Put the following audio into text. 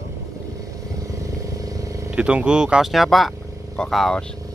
Ditunggu kaosnya, Pak. Kok kaos?